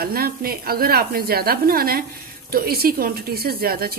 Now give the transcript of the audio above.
डालना है अपने, अगर आपने ज़्यादा बनाना है तो इसी क्वांटिटी से ज़्यादा।